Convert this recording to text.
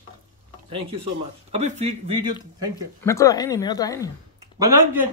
Thank you so much. अभी video thank you. मेरे को है नहीं, मेरा तो है नहीं। बना दिया।